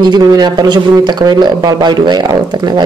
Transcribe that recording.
Nikdy by mi nenapadlo, že budu mít takovýhle obal, by the way, ale tak nevadí.